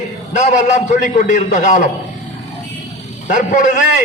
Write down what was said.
நாம் எல்லாம் சொல்லிக் கொண்டிருந்த காலம். தற்பொழுது.